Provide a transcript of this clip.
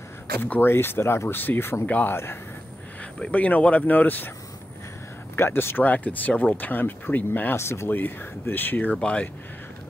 of grace that I've received from God. But you know what I've noticed? I've got distracted several times pretty massively this year by